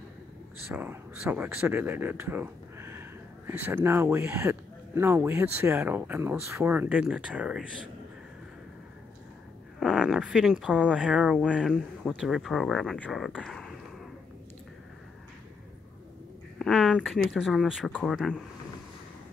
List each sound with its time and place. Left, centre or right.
0.7 s speech: centre
9.8 s speech: centre
16.5 s speech: centre